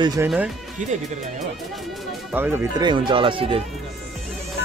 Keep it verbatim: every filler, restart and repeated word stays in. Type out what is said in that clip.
छैन है, सिधै भित्र जाने हो। तपाईँको भित्रै हुन्छ होला सिधै।